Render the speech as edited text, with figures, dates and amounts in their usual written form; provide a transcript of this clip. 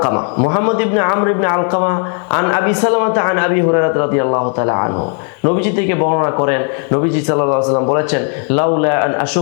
মুহাম্মদ ইবনে আমর ইবনে আলকামা আন আবি সালামাতা আন আবি হুরায়রা রাদিয়াল্লাহু তাআলা আনহু, নবীজি থেকে বর্ণনা করেন, নবীজি সাল্লাল্লাহু আলাইহি ওয়াসাল্লাম বলেছেন, লাউলা আন।